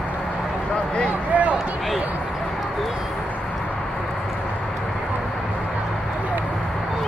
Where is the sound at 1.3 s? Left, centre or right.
Right.